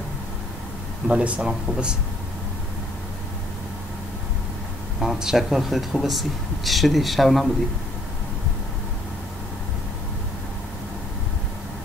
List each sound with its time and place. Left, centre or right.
1.0 s speech: centre
5.0 s speech: centre